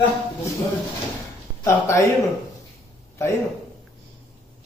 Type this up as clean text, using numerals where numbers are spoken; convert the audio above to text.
Tá indo? Tá indo?